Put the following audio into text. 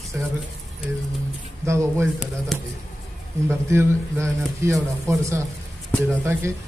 Ser el dado vuelta al ataque, invertir la energía o la fuerza del ataque.